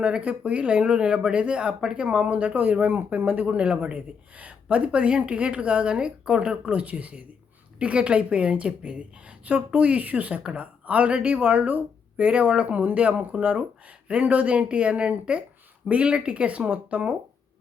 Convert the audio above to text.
11:30కే పోయి లైన్లో నిలబడేది. అప్పటికే మా ముందట 20-30 మంది కూడా నిలబడేది. 10-15 టికెట్లు కాగానే కౌంటర్ క్లోజ్ చేసేది, టికెట్లు అయిపోయాయని చెప్పేది. సో 2 ఇష్యూస్ అక్కడ. ఆల్రెడీ వాళ్ళు వేరే వాళ్ళకు ముందే అమ్ముకున్నారు. రెండోది ఏంటి అని అంటే మిగిలిన టికెట్స్ మొత్తము.